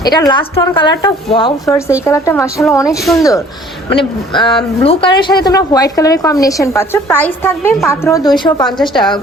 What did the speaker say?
এটা last one কালারটা, wow first, এই কালারটা মাশাআল্লাহ অনেক সুন্দর। মানে ব্লু কালারের সাথে তোমরা হোয়াইট কালারের কম্বিনেশন পাচ্ছ। প্রাইস থাকবে মাত্র 250 টাকা।